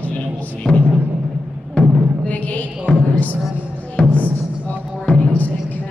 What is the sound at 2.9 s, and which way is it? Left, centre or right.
Music, left.